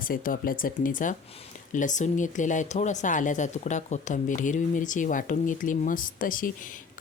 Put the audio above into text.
येतो आपल्या चटणीचा. लसूण घेतलेला आहे, थोडासा आल्याचा तुकडा, कोथिंबीर, हिरवी मिरची वाटून घेतली मस्त अशी.